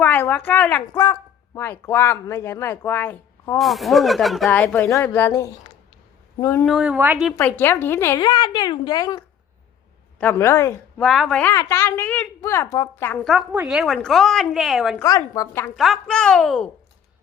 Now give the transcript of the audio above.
ควายว่าข้าวหลังครก ไม่ความ ไม่ใช่ไม้ควาย อ๋อ มึงทำตายไปหน่อยแบบนี้ นุ้ยๆ ว่าที่ไปเที่ยวที่ไหนล่ะเด้ลุงเด้ง ทำเลย ว่าไปหาตังค์ได้เพื่อพบตังค์ตอกเหมือนอย่างวันก่อนเด้ วันก่อนพบตังค์ตอกโล